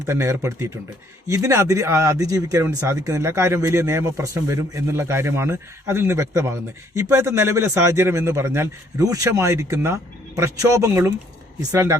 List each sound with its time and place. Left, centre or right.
0.0 s speech: centre